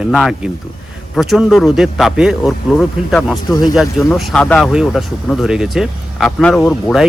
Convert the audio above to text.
না, কিন্তু প্রচণ্ড রোদের তাপে ওর ক্লোরোফিলটা নষ্ট হয়ে যাওয়ার জন্য সাদা হয়ে ওটা শুকনো ধরে গেছে। আপনার ওর গোড়ায়।